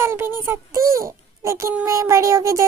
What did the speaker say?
चल भी नहीं सकती, लेकिन मैं बड़ी होके।